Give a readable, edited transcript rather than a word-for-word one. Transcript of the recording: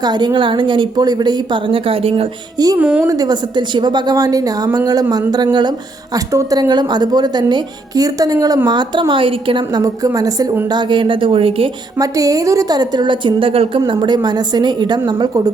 കാര്യങ്ങളാണ് ഞാൻ ഇപ്പോൾ ഇവിടെ ഈ പറഞ്ഞ കാര്യങ്ങൾ. ഈ 3 ദിവസത്തിൽ ശിവഭഗവാന്റെ നാമങ്ങളും മന്ത്രങ്ങളും അഷ്ടോത്തരങ്ങളും അതുപോലെ തന്നെ കീർത്തനങ്ങളും മാത്രമായിരിക്കണം നമുക്ക് മനസ്സിൽ ഉണ്ടാകേണ്ടത്. ഒഴികെ മറ്റേതൊരു തരത്തിലുള്ള ചിന്തകൾക്കും നമ്മുടെ മനസ്സിന് ഇടം നമ്മൾ